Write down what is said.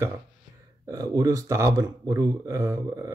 ഒരു സ്ഥാപനം, ഒരു